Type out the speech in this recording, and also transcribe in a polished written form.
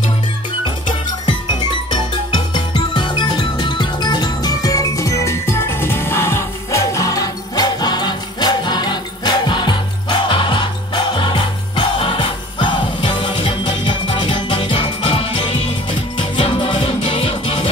(no speech)